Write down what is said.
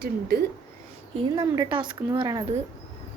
ഉണ്ട്. ഇനി നമ്മുടെ ടാസ്ക് എന്ന് പറയണത്.